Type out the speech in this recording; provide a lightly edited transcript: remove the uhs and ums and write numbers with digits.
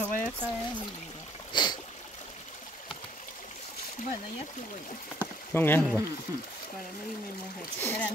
Voy a caer en mi vida. Bueno, ya estuvo ya. Son esos, va. Para mí y mi mujer. Para